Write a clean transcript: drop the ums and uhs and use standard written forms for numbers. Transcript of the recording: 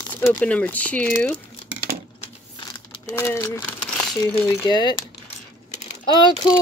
Let's open number 2 and see who we get. Oh, cool.